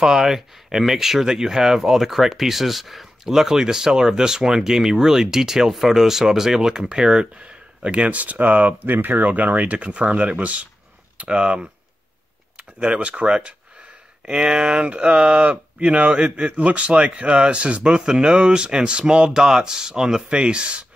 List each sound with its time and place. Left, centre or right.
0.0 s speech: centre